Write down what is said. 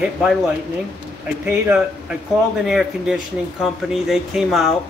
Hit by lightning. I called an air conditioning company. They came out.